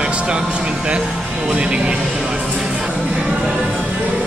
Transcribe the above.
Extra कुछ मिलता है तो वो ले लेंगे।